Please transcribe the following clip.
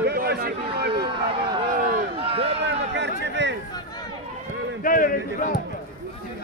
Dă, măcar ce vezi! Dă-le!